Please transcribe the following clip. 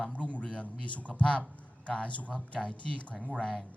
ความรุ่งเรืองมีสุขภาพกายสุขภาพใจที่แข็งแรง